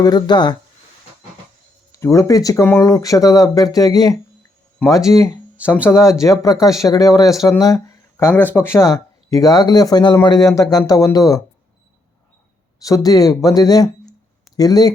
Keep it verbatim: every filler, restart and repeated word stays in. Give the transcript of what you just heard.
ವಿರುದ್ಧ ಉಡುಪಿ ಚಿಕ್ಕಮಗಳೂರು ಕ್ಷೇತ್ರದ ಅಭ್ಯರ್ಥಿಯಾಗಿ ಮಾಜಿ ಸಂಸದ ಜಯಪ್ರಕಾಶ್ ಹೆಗಡೆ ಅವರ ಹೆಸರನ್ನು ಕಾಂಗ್ರೆಸ್ ಪಕ್ಷ ಈಗಾಗಲೇ ಫೈನಲ್ ಮಾಡಿದೆ ಅಂತಕ್ಕಂಥ ಒಂದು ಸುದ್ದಿ ಬಂದಿದೆ. ಇಲ್ಲಿ.